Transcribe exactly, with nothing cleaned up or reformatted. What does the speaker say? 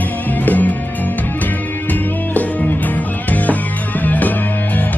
(no speech)